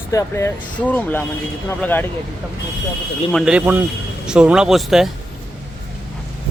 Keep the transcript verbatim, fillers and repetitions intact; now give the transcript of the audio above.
पोचतोय आपल्या शोरूमला, म्हणजे जिथून आपल्या गाडी घ्यायची तिथं आपण पोचतोय. आपली सगळी मंडळी पण शोरूमला पोचतोय.